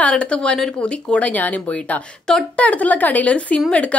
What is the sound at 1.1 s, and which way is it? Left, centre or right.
Speech, left.